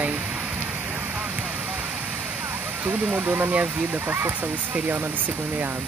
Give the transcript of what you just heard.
Tudo mudou na minha vida com a força luciferiana do Cigano Iago.